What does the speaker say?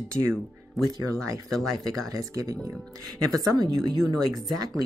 Do with your life, the life that God has given you. And for some of you, you know exactly